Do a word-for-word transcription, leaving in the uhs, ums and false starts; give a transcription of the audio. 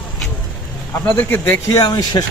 আপনাদেরকে দেখিয়ে আমি শেষ।